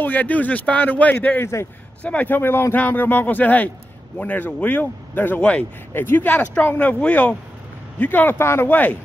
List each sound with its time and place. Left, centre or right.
0.0 s speech: left
1.4 s speech: left
2.0 s speech: left
2.3 s speech: left
5.4 s speech: centre
5.9 s speech: left
6.3 s speech: left
8.4 s speech: left
8.6 s speech: left